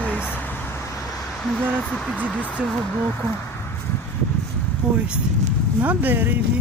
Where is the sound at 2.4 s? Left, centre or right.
Centre.